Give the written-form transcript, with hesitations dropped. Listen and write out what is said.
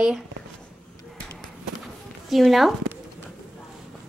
Do you know?